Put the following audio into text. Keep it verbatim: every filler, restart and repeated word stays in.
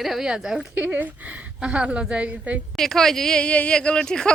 વ્યા જાવ કે હાલો જાવી થઈ. એ ખવાઈ જોઈએ, એ એ ગલોઠી.